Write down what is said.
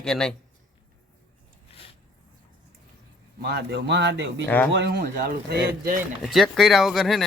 કે નહીં? મહાદેવ મહાદેવ, બીજું હોય હું ચાલુ થઈ જ જાય ને. ચેક કર્યા વગર હે ને.